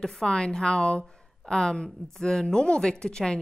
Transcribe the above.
Define how the normal vector change.